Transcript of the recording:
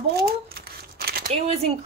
It was